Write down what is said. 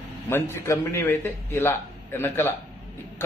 మంచి కంపెనీ అయితే ఇలా వెనకల.